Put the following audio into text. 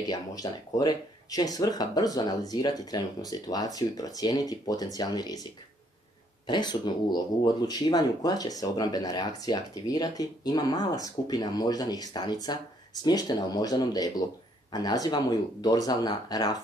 Regija moždane kore, čija je svrha brzo analizirati trenutnu situaciju i procijeniti potencijalni rizik. Presudnu ulogu u odlučivanju koja će se obrambena reakcija aktivirati ima mala skupina moždanih stanica smještena u moždanom deblu, a nazivamo ju dorzalna RAF.